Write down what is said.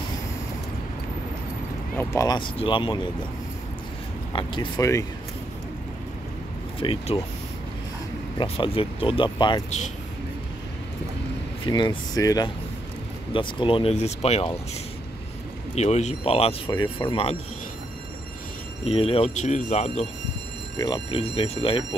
É o Palácio de La Moneda. Aqui foi feito para fazer toda a parte financeira das colônias espanholas. E hoje o palácio foi reformado e ele é utilizado pela Presidência da República.